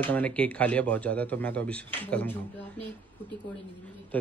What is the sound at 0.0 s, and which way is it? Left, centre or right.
A man's voice, centre.